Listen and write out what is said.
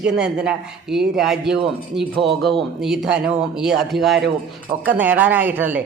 എന്തിനാ? ഈ രാജ്യവും ഈ ഭോഗവും ഈ ധനവും ഈ അധികാരവും ഒക്കെ നേടാനായിട്ടല്ലേ.